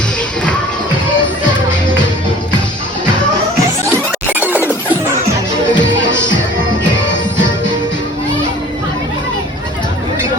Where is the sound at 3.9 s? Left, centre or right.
Centre.